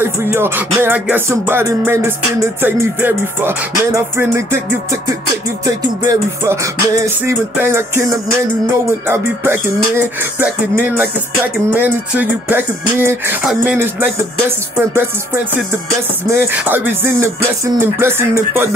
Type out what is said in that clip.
For y'all, man, I got somebody, man, that's finna take me very far. Man, I'm finna take you very far. Man, see one thing I cannot, man, you know when I be packing in like it's packing, man, until you pack it in. I manage like the bestest friend to the bestest, man. I was in the blessing and blessing and for the